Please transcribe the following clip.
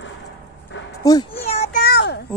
Ui.